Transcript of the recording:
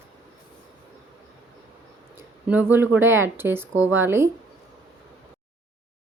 నువ్వులు కూడా యాడ్ చేసుకోవాలి.